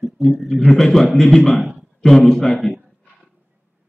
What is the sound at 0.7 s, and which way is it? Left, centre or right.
A man's voice, centre.